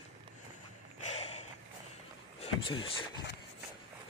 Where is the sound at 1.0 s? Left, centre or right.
Left.